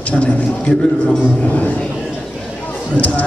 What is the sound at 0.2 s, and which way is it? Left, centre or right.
A man's voice, left.